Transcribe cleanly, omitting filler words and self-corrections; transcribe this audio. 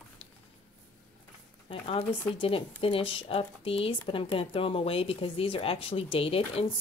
I obviously didn't finish up these, but I'm going to throw them away because these are actually dated in